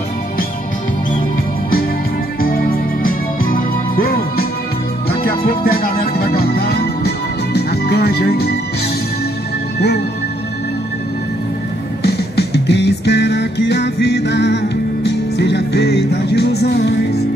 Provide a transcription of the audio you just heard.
Oh, daqui a pouco tem a galera que vai cantar a canja, hein? Oh. Quem espera que a vida seja feita de ilusões.